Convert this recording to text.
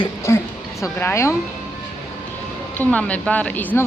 Co grają? Tu mamy bar i znowu.